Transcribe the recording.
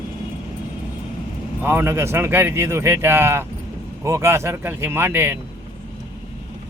ભાવનગર શણગારી દીધું ઠેઠા ઘોઘા સર્કલથી માંડે.